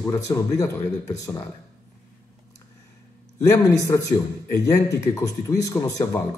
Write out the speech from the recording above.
Assicurazione obbligatoria del personale. Le amministrazioni e gli enti che costituiscono si avvalgono.